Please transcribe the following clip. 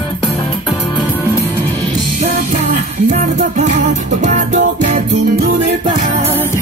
봐봐, 나를 봐봐, 똑바로 내 두 눈을 봐.